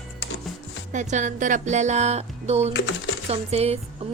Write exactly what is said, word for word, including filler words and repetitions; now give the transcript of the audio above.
त्याच्यानंतर आपल्याला दोन चमचे.